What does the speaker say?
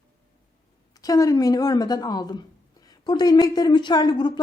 Kenar ilmeğini örmeden aldım. Burada ilmeklerim üçerli gruplar.